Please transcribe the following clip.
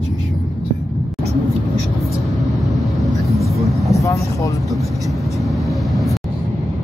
Człowiek niż owca. Tak więc wolno Van Hool. Dobrze czynić.